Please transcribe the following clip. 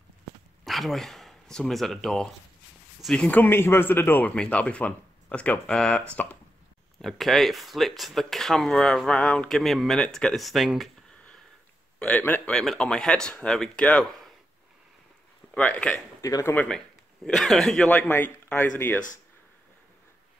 How do I... Somebody's at the door. So you can come meet whoever's at the door with me. That'll be fun. Let's go. Stop. Okay, flipped the camera around. Give me a minute to get this thing. Wait a minute, wait a minute, on my head. There we go. Right, okay, you're going to come with me. You're like my eyes and ears.